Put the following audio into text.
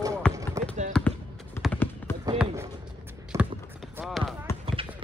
Hit that. That's game. 5.